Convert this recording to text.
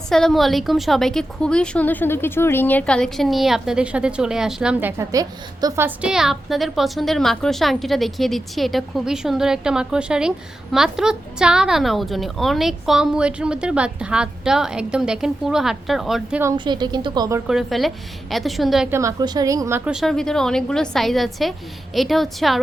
আসসালামু আলাইকুম সবাইকে। খুবই সুন্দর সুন্দর কিছু রিংয়ের কালেকশন নিয়ে আপনাদের সাথে চলে আসলাম দেখাতে। তো ফার্স্টে আপনাদের পছন্দের মাকড়সা আংটিটা দেখিয়ে দিচ্ছি। এটা খুবই সুন্দর একটা মাকড়সা রিং, মাত্র 4 আনা ওজনে, অনেক কম ওয়েটের মধ্যে, বাট হাতটা একদম দেখেন পুরো হাতটার অর্ধেক অংশ এটা কিন্তু কভার করে ফেলে। এত সুন্দর একটা মাকড়সা রিং। মাকড়সার ভিতরে অনেকগুলো সাইজ আছে। এটা হচ্ছে আরও।